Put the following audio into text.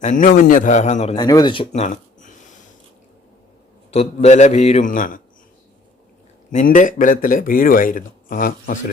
അന്വമന്യഥാഹ എന്ന് പറഞ്ഞാൽ അനുവദിച്ചു എന്നാണ്. തുദ്ബലഭീരും എന്നാണ്. നിന്റെ ബലത്തിൽ ഭീരുവായിരുന്നു ആ അസുരൻ.